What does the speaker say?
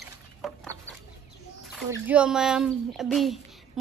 और जो मैं अभी।